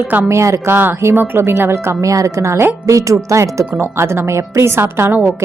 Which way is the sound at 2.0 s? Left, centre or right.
Right.